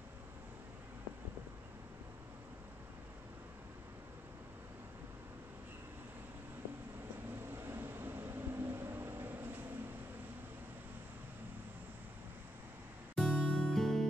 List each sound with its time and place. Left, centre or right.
7.5 s vehicle: right
13.1 s music: centre